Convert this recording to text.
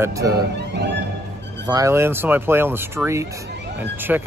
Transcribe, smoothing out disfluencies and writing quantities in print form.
That violin somebody play on the street, and check